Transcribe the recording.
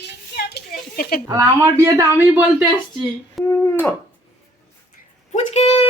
আর আমার বিয়েতে আমি বলতে এসেছি। পুচকি।